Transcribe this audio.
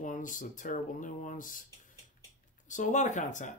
Ones, the terrible new ones. So a lot of content.